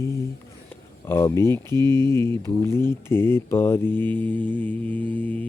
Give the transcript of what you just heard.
আমি কি ভুলিতে পারি?